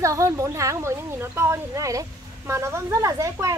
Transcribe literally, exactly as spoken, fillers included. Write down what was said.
Giờ hơn bốn tháng mọi người nhìn nó to như thế này đấy, mà nó vẫn rất là dễ quen.